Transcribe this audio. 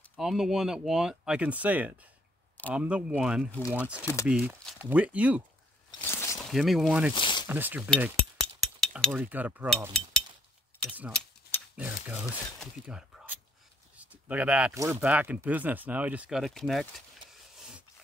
I'm the one that want, I can say it. I'm the one who wants to be with you. Give me one, Mr. Big. I've already got a problem. It's not, there it goes. If you got a problem. Look at that, we're back in business now. I just got to connect.